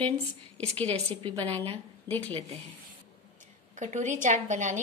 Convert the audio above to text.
Friends, इसकी recipe बनाना देख लेते हैं। कटोरी चाट बनाने।